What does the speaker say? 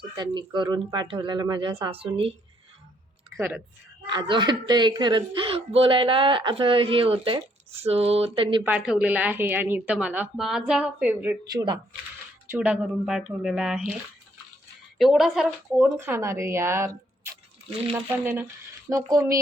त्यांनी करून पाठवलेला माझ्या सासूनी. खरंच आज वाटतंय, खरंच बोलायला असं हे होतंय. सो त्यांनी पाठवलेलं आहे आणि इथं मला माझा फेवरेट चिवडा चिवडा करून पाठवलेला आहे. एवढा सारा कोण खाणार आहे यार? यांना पण आहे ना, नको मी.